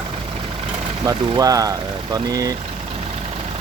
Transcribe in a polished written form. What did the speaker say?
มาดูว่าตอนนี้